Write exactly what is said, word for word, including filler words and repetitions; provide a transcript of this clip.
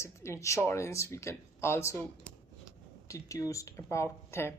Insurance we can also deduce about them.